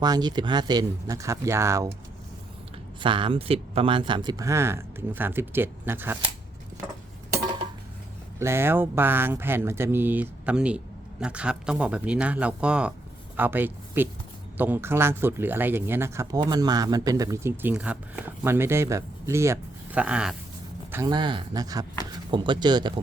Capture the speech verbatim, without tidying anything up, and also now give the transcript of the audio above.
กว้าง ยี่สิบห้า เซนนะครับ ยาว สามสิบ ประมาณ สามสิบห้า ถึง สามสิบเจ็ด นะครับ แล้วบางแผ่นมันจะมีตำหนินะครับ ต้องบอกแบบนี้นะ เราก็เอาไปปิดตรงข้างล่างสุดหรืออะไรอย่างเงี้ยนะครับ เพราะว่ามันมา มันเป็นแบบนี้จริง ๆ ครับ มันไม่ได้แบบเรียบสะอาด ทั้งหน้านะครับ ผมก็เจอแต่ผม